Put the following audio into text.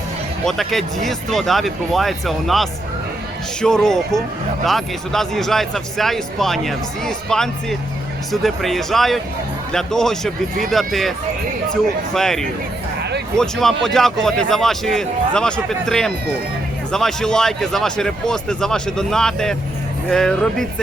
Отаке дійство, да, відбувається у нас щороку. Так, і сюди з'їжджається вся Іспанія. Всі іспанці сюди приїжджають для того, щоб відвідати цю ферію. Хочу вам подякувати за вашу підтримку, за ваші лайки, за ваші репости, за ваші донати. Робіть це.